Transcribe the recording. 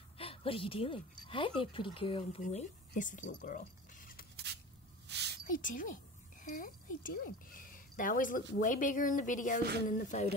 What are you doing? Hi there, pretty girl and boy. This is little girl. What are you doing? Huh? What are you doing? They always look way bigger in the videos and in the photos.